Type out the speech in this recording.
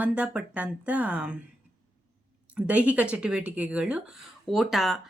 ಸಂಬಂಧಪಟ್ಟಂಥ ದೈಹಿಕ ಚಟುವಟಿಕೆಗಳು ಓಟ.